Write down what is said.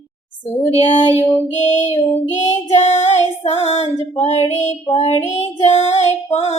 સૂર્ય યુગે યુગે જાય, સાંજ પડી પડી જાય.